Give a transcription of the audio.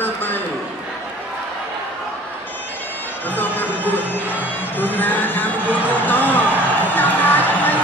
បន្តការប្រកួត ទស្សនាការប្រកួតបន្តយ៉ាងណា។